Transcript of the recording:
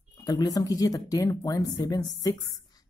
calculation कीजिए तो 10.76